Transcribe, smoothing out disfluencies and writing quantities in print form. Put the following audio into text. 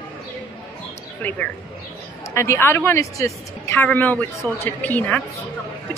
Flavor. And the other one is just caramel with salted peanuts, which